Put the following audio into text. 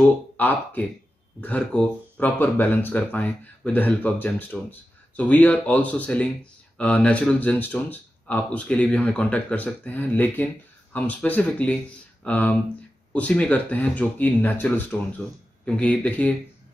जो आपके घर को प्रॉपर बैलेंस कर पाएँ with the help of gemstones. So we are also selling natural gemstones. आप उसके लिए भी हमें कांटेक्ट कर सकते हैं, लेकिन हम स्पेसिफिकली उसी में करते हैं जो कि नेचुरल स्टोन्स हो, क्योंकि देखिए।